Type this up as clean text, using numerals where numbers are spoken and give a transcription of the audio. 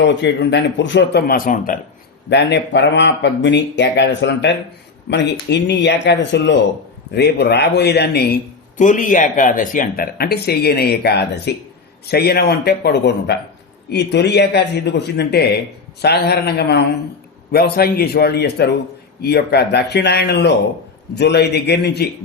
వచ్చేటువంటి దాన్ని పురుషోత్తమ మాసం అంటారు. దాన్నే పరమా పద్మిని ఏకాదశులు అంటారు. మనకి ఇన్ని ఏకాదశుల్లో రేపు రాబోయేదాన్ని తొలి ఏకాదశి అంటారు. అంటే శయన ఏకాదశి. శయనం అంటే పడుకోనుట. ఈ తొలి ఏకాదశి ఎందుకు వచ్చిందంటే, సాధారణంగా మనం వ్యవసాయం చేసే వాళ్ళు చేస్తారు. ఈ యొక్క దక్షిణాయనంలో జూలై దగ్గర నుంచి